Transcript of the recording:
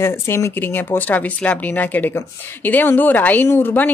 சேமிக்கிறீங்க post ஆஃபீஸில் அப்படின்னா கிடைக்கும். இதே வந்து ஒரு 500 ரூபாய்.